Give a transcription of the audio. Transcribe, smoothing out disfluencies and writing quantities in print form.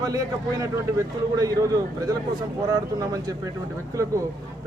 లేకపోయినటువంటి వ్యక్తులు కూడా ఈరోజు ప్రజల కోసం పోరాడుతున్నామని చెప్పేటువంటి వ్యక్తులకు.